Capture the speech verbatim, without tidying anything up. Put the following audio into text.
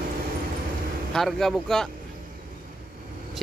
Harga buka.